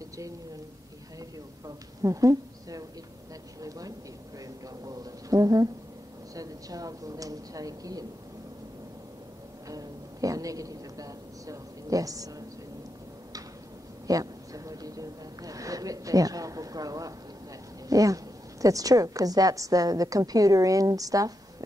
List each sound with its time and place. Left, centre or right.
2.0 s a sound: right
6.3 s a woman's voice: right
9.7 s a woman's voice: right
14.0 s a woman's voice: right